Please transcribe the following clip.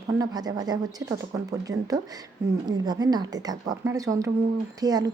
না ভাজা ভাজা হচ্ছে ততক্ষণ পর্যন্ত এইভাবে নাড়তে থাকবো। আপনারা চন্দ্রমুখী আলু।